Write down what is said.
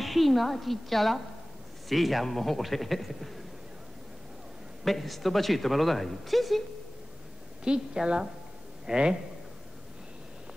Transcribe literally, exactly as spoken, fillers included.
Bacino, Cicciolo? Sì, amore. Beh, sto bacetto me lo dai? Sì, sì. Cicciolo. Eh?